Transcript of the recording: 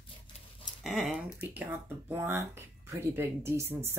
And we got the black, pretty big, decent